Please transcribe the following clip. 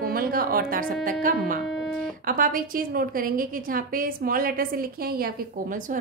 कोमल गा और तार सप्तक का मा। अब आप एक चीज़ नोट करेंगे कि जहाँ पे स्मॉल लेटर से लिखे हैं ये आपके कोमल स्वर।